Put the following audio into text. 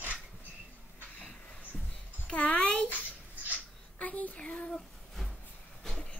Guys, I need help.